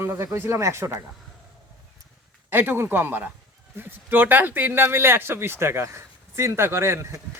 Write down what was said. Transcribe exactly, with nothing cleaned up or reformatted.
আন্দাজে কইছিলাম একশো টাকা, এইটুকুন কম ভাড়া। টোটাল তিনটা মিলে একশো বিশ টাকা, চিন্তা করেন।